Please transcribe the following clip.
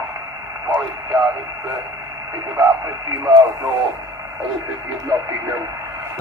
Forest Town. It's about 15 miles north of the city of Nottingham.